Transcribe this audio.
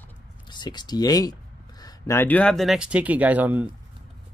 68. Now, I do have the next ticket, guys, on.